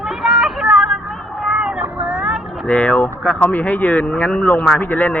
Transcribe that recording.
ไม่ได้กีฬามันไม่ง่ายนะเว้ย เร็ว ก็เขามีให้ยืน งั้นลงมาพี่จะเล่น